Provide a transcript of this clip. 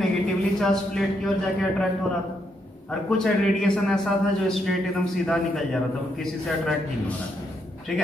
Negatively charge plate की ओर जाके attract हो रहा था, और कुछ रेडिएशन ऐसा था जो स्ट्रेट एकदम सीधा निकल जा रहा था, वो किसी से अट्रैक्ट ही नहीं हो रहा था, ठीक है।